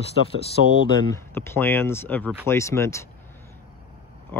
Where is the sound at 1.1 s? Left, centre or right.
Centre.